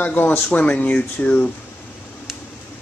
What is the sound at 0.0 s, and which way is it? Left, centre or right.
Speech, left.